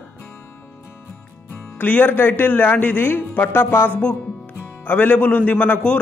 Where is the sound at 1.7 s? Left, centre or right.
Left.